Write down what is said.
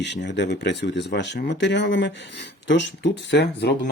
Де ви працюєте з вашими матеріалами. Тож тут все зроблено.